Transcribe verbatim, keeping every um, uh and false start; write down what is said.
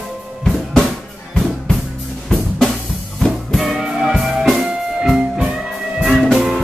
(no speech)